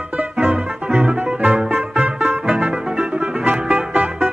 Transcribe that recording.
(no speech)